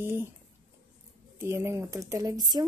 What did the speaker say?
Y tienen otra televisión.